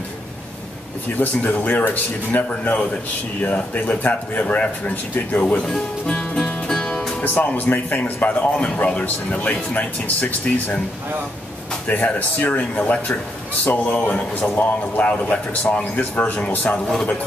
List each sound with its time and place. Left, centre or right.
1.2 s speech: left
6.0 s music: centre
7.2 s speech: left
11.9 s speech: left